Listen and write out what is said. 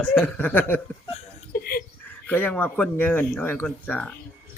ก็ยังว่าคนเยิน บ่แม่นคนช้า